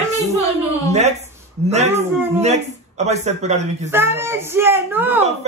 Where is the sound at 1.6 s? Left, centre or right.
Centre.